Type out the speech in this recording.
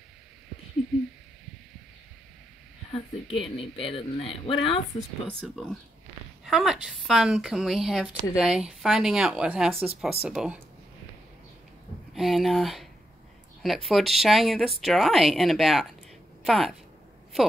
How's it get any better than that? What else is possible? How much fun can we have today finding out what else is possible? And I look forward to showing you this dry in about 5, 4,